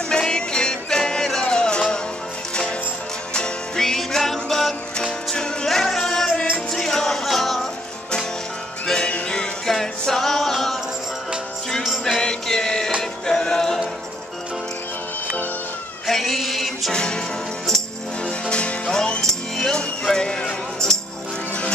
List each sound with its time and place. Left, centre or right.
0.1 s music: centre
3.3 s music: centre
5.3 s music: centre
8.8 s music: centre
12.2 s music: centre
16.1 s a sound: centre
16.9 s music: centre
18.2 s music: left
19.2 s cutlery: centre
19.7 s music: centre